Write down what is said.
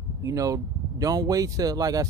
You know, don't wait till, like I